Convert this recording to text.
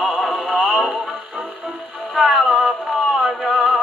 California.